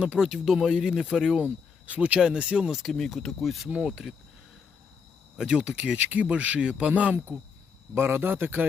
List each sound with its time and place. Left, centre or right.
0.0 s speech: centre
0.3 s speech: centre
1.5 s speech: right; by 4.1 s centre
5.4 s speech: centre
7.9 s speech: right